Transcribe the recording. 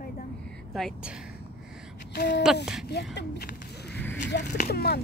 Right. But You have to man.